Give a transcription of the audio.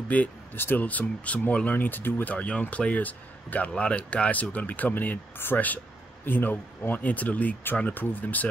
Bit. There's still some more learning to do with our young players. We got a lot of guys who are going to be coming in fresh, on into the league trying to prove themselves.